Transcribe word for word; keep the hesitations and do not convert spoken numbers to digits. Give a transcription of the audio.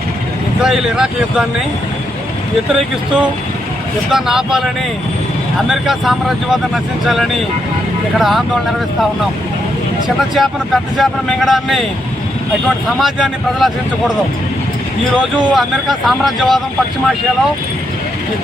Israel Iraq యుద్ధాన్ని వ్యతిరేకిస్తూ యుద్ధాన్ని ఆపాలని, అమెరికా సామ్రాజ్యవాదం నశించాలని ఇక్కడ ఆందోళన నిర్వహిస్తూ ఉన్నాం. చిన్న చేపను పెద్ద చేపను మింగడాన్ని, అటువంటి సమాజాన్ని ప్రజలు ఆశించకూడదు. ఈరోజు అమెరికా సామ్రాజ్యవాదం పశ్చిమాసియాలో.